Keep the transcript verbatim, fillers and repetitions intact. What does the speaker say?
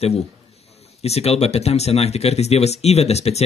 Tėvų. Jisai kalba apie tamsią naktį. Kartais Dievas įveda specialiai.